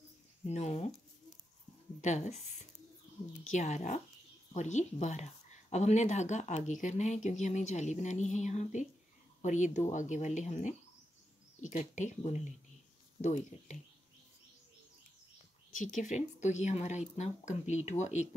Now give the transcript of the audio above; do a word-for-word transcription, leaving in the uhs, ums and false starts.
नौ, दस, ग्यारह और ये बारह। अब हमने धागा आगे करना है क्योंकि हमें जाली बनानी है यहाँ पे, और ये दो आगे वाले हमने इकट्ठे बुन लेने हैं, दो इकट्ठे। ठीक है फ्रेंड्स, तो ये हमारा इतना कंप्लीट हुआ एक।